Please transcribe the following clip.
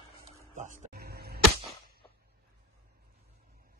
Basta.